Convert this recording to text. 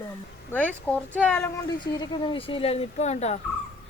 Guys, കുറച്ച് കാലം കൊണ്ട് ഈ ചീരക്കൊന്നും വിഷയമില്ലായിരുന്നു. ഇപ്പൊ കണ്ടോ.